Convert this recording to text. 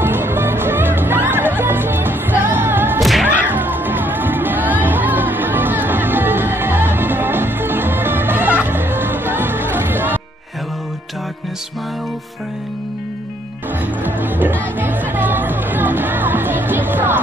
Hello, darkness, my old friend.